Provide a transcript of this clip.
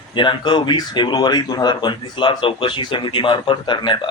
दिनांक 20 फेब्रुवारी 2025ला चौकशी समितीमार्फत करण्यात.